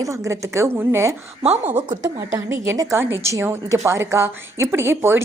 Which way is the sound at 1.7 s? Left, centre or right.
Right.